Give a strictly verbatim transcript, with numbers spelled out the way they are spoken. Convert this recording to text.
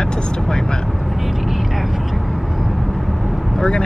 Dentist appointment. We need to eat after. We're gonna